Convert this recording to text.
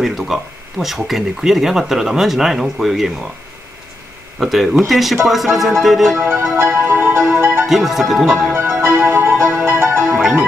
みるとか。でも初見でクリアできなかったらダメなんじゃないの、こういうゲームは。だって運転失敗する前提でゲームさせるってどうなのよ。まあいいの。